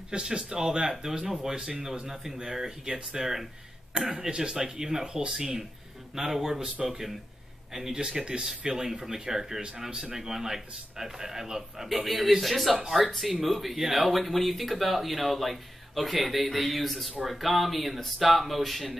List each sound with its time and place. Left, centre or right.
0.1 s speech: right; by 18.9 s centre